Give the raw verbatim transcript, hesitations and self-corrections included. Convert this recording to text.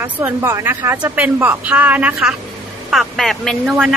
ส่วนเบาะนะคะจะเป็นเบาะผ้านะคะ ปรับแบบ manual.